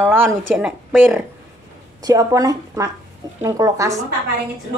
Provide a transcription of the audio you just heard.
Melon, ijek nek pir. Jek apa neh, Mak, ning kulkas. Tak paringi jeruk.